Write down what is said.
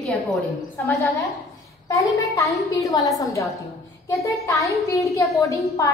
के अकॉर्डिंग। समझ आ गया? पहले मैं टाइम पीरियड वाला समझाती हूँ। कहते हैं टाइम पीरियड के अकॉर्डिंग।